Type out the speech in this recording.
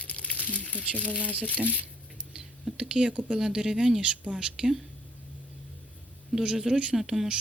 Не хоче вилазити. От такі я купила дерев'яні шпажки. Дуже зручно, тому що